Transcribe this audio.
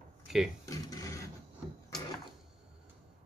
Okay.